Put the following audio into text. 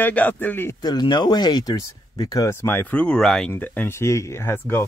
I got a little no haters because my fru ringed and she has got